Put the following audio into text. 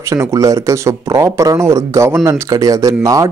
கரப்ஷனுக்குள்ளே இருக்குது. ஸோ ப்ராப்பரான ஒரு கவர்னன்ஸ் கிடையாது.